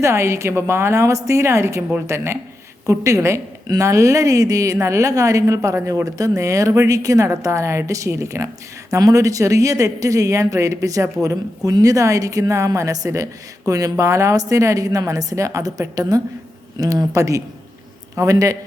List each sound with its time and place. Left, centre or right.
0.0 s a woman's voice: right